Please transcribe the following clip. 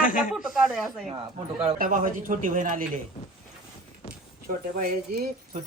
Photo काढूया असा एक. हा, फोटो काढ. छोट्या भावाची छोटी बहीण आलेली आहे. छोट्या भाईची.